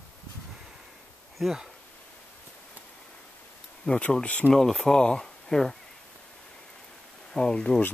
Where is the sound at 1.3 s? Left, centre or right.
Centre.